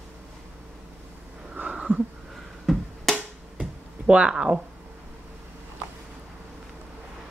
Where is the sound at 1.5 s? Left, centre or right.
Right.